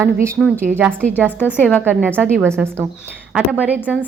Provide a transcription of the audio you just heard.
विष्णूंची जास्तीत जास्त सेवा करण्याचा दिवस असतो. आता बरेच जण.